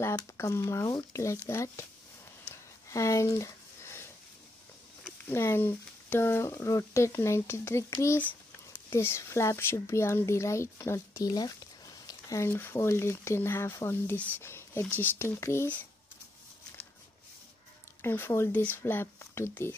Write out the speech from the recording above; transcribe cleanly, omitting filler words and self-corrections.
Flap come out like that, and rotate 90 degrees. This flap should be on the right, not the left, and fold it in half on this adjusting crease, and fold this flap to